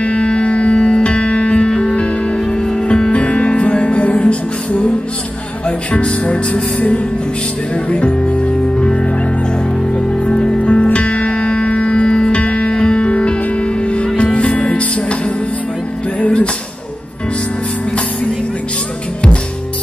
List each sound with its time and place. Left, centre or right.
0.0 s music: left
12.7 s music: centre